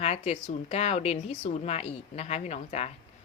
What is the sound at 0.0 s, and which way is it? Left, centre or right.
Speech, left.